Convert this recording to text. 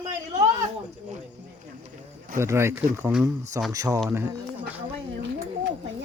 เกิดอะไรขึ้นของสองชอนะฮะ เอาไว้ให้งูไป